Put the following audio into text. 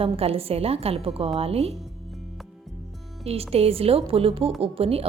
కలిసేలా కలుపుకోవాలి. ఈ స్టేజ్లో పులుపు, ఉప్పుని